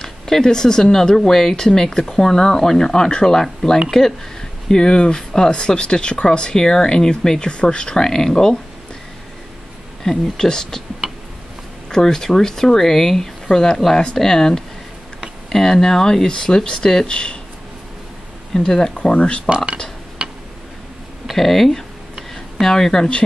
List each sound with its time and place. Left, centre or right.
0.0 s speech: centre
10.0 s speech: centre
11.9 s speech: centre
18.5 s speech: centre
18.9 s speech: left
19.5 s speech: right
21.3 s a sound: centre